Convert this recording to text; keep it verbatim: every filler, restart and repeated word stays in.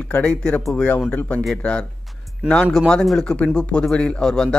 கடை திறப்பு விழா ஒன்றில் பங்கேற்றார். நான்கு மாதங்களுக்கு பின்பு பொதுவெளியில் அவர் வந்தார்.